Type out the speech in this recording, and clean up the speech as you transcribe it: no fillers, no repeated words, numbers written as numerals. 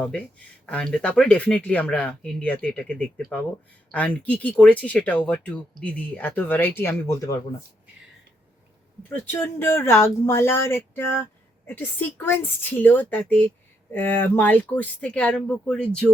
হবে। অ্যান্ড তারপরে ডেফিনেটলি আমরা ইন্ডিয়াতে এটাকে দেখতে পাবো। অ্যান্ড কি কি করেছি সেটা ওভার টু দিদি, এত ভ্যারাইটি আমি বলতে পারবো না। প্রচণ্ড রাগমালার একটা একটা সিকোয়েন্স ছিল, তাতে মালকোষ থেকে আরম্ভ করে।